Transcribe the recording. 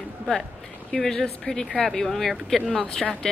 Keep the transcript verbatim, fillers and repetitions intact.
But he was just pretty crabby when we were getting him all strapped in.